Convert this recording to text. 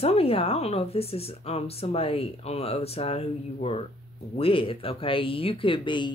Some of y'all, I don't know if this is somebody on the other side who you were with, okay? You could be.